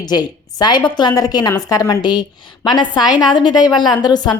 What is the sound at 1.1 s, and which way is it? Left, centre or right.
Speech, left.